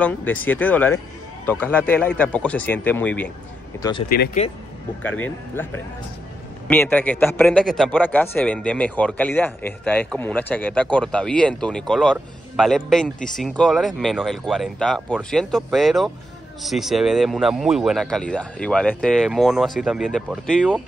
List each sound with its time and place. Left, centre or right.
0.0 s a man's voice: centre
4.1 s speech: left
5.0 s a man's voice: centre
6.7 s a man's voice: centre